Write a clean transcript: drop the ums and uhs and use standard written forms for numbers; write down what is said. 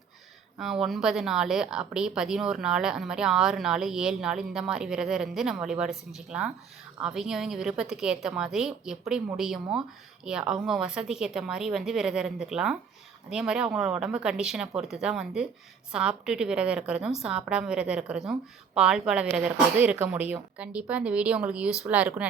9 நாள், அப்படி 11 நாள், அந்த மாதிரி 6 நாள், 7 நாள் இந்த மாதிரி விரதம் இருந்து நம்ம வழிபாடு செஞ்சுக்கலாம். அவங்க அவங்க விருப்பத்துக்கு ஏற்ற மாதிரி எப்படி முடியுமோ அவங்க வசதிக்கு ஏற்ற மாதிரி வந்து விரதம் இருந்துக்கலாம். அதே மாதிரி அவங்களோட உடம்பு கண்டிஷனை பொறுத்து தான் வந்து சாப்பிட்டுட்டு விரதம் இருக்கிறதும், சாப்பிடாம விரதம் இருக்கிறதும், பால் பழம் விரதம் இருக்கிறதும் இருக்க முடியும். கண்டிப்பாக இந்த வீடியோ உங்களுக்கு யூஸ்ஃபுல்லாக இருக்கும்னு.